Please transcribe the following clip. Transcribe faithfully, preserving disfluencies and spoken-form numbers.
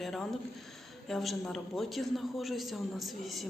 Ранок. Я вже на роботі знаходжуся, у нас вісім.